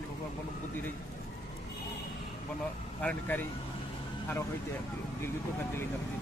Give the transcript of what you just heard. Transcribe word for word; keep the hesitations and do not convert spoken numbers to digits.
Bono budiri bono arani kari aro hoite Delhi to Delhi.